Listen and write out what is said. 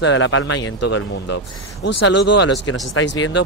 De La Palma y en todo el mundo. Un saludo a los que nos estáis viendo.